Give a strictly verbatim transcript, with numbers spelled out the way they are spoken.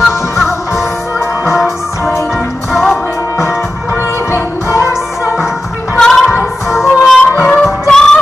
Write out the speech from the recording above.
Look how the silkworms sway in the wind, weaving their silk regardless of what you've done.